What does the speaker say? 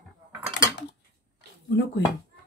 Buna koyalım.